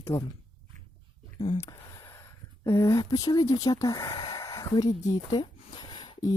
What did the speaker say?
Почали дівчата хворіти діти. І